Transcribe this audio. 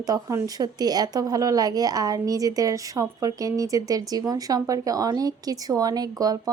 তখন সত্যি এত ভালো লাগে। আর নিজেদের সম্পর্কে, নিজেদের জীবন সম্পর্কে অনেক কিছু, অনেক গল্প।